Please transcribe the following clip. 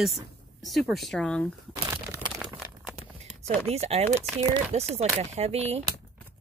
Is super strong. So these eyelets here, this is like a heavy